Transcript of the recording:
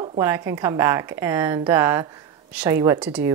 when I can come back and show you what to do